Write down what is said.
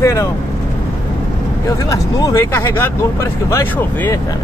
Verão. Eu vi umas nuvens aí carregadas de nuvens, parece que vai chover, cara.